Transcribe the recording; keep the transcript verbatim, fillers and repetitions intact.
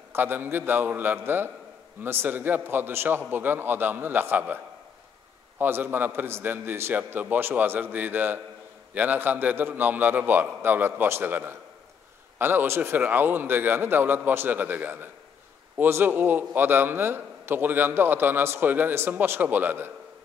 Qadimgi davrlarda Misrga podshoh bo'lgan odamni laqabi. Hozir mana prezident deyishyapti, bosh vazir deydi, yana qandaydir nomlari bor davlat boshlig'ini. Ana o'sha Fir'avn degani davlat boshlig'i degani. O'zi u odamni tug'ilganda ota-onasi qo'ygan ism boshqa bo'ladi.